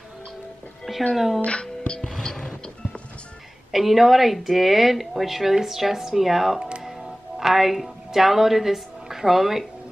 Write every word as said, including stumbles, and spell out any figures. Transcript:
Hello. And you know what I did, which really stressed me out? I downloaded this Chrome.